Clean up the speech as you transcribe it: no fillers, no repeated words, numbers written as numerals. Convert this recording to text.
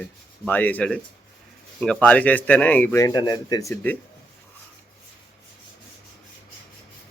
బాగా చేశాడు. ఇంకా పాలిష్ చేస్తేనే ఇప్పుడు ఏంటనేది తెలిసిద్ది.